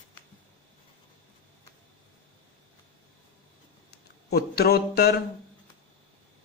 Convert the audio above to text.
उत्तरोत्तर।